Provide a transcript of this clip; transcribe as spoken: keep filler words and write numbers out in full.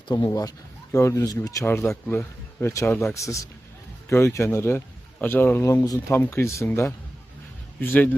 Ortamı var. Gördüğünüz gibi çardaklı ve çardaksız göl kenarı. Acar Longuz'un tam kıyısında yüz elli.